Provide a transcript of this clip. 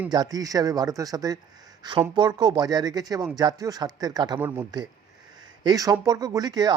জাতি হিসাবে ভারতের সাথে সম্পর্ক বজায় রেখেছে এবং জাতীয় স্বার্থের কাঠামোর মধ্যে এই সম্পর্কগুলিকে।